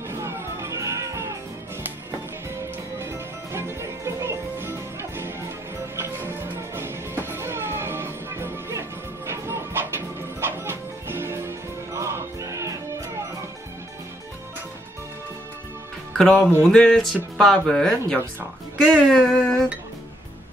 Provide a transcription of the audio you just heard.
그럼 오늘 집밥은 여기서 끝!